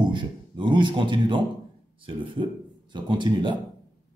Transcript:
Le rouge continue donc, c'est le feu, ça continue là.